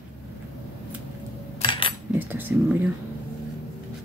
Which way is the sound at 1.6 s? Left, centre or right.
Left.